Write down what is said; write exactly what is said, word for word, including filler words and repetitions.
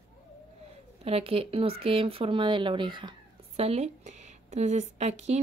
Para que nos quede en forma de la oreja, ¿sale? Entonces aquí.